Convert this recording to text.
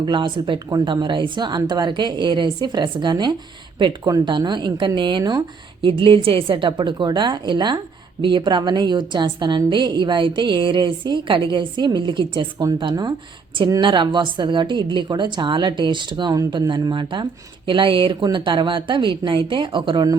గ్లాసులు పెట్టుకుంటాము రైస్, అంతవరకే ఏరేసి ఫ్రెష్గానే పెట్టుకుంటాను. ఇంకా నేను ఇడ్లీలు చేసేటప్పుడు కూడా ఇలా బియ్యపు రవ్వనే యూజ్ చేస్తానండి. ఇవైతే ఏరేసి కడిగేసి మిల్లుకి ఇచ్చేసుకుంటాను. చిన్న రవ్వ వస్తుంది కాబట్టి ఇడ్లీ కూడా చాలా టేస్ట్గా ఉంటుందన్నమాట. ఇలా ఏరుకున్న తర్వాత వీటిని అయితే ఒక 2